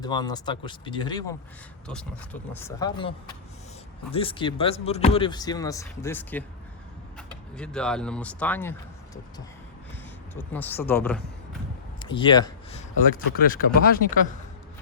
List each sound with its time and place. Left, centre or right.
0.0 s speech: centre
10.3 s speech: centre
11.9 s speech: centre
13.1 s speech: left